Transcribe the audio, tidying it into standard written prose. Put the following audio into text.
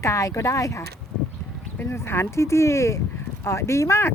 กายก็ได้ค่ะ เป็นสถานที่ที่ดีมาก